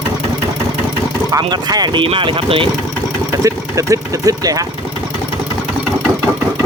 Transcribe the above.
ปั๊มกระแทกดีมากเลยครับตัวนี้ กระทึกกระทึกกระทึกเลยฮะ